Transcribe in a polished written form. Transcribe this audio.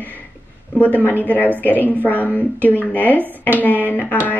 With the money that I was getting from doing this. And then I